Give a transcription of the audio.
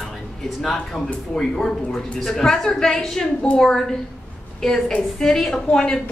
And it's not come before your board to The discuss. Preservation Board is a city-appointed